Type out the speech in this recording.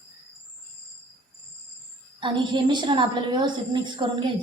आणि हे मिश्रण आपल्याला व्यवस्थित मिक्स करून घ्यायचं.